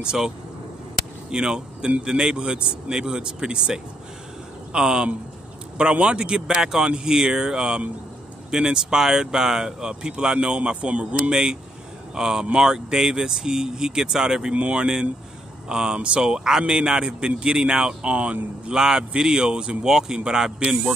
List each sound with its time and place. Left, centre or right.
0.0 s a man's voice: right
1.3 s a man's voice: centre
12.2 s a man's voice: centre
14.5 s a man's voice: right
18.7 s a man's voice: centre